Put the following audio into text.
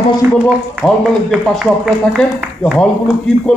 পাশাপাশি বলবো হল মালিকদের পাশে আপনারা থাকেন, যে হলগুলো কি।